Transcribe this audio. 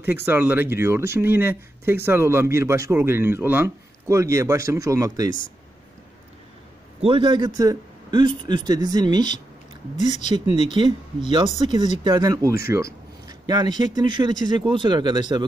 Tek zarlara giriyordu. Şimdi yine tek zarlı olan bir başka organelimiz olan Golgi'ye başlamış olmaktayız. Golgi aygıtı üst üste dizilmiş disk şeklindeki yassı keseciklerden oluşuyor. Yani şeklini şöyle çizecek olursak arkadaşlar,